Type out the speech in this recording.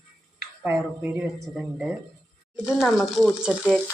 പയറുപ്പേരി വെച്ചതുണ്ട്. ഇത് നമുക്ക് ഉച്ചത്തേക്ക്.